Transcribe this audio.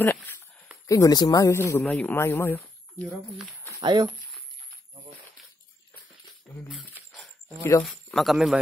Ki nggone sing mlayu, sing nggo mlayu mlayu mau yo. Ya ora apa. Ayo. Gitu, makame Mbah.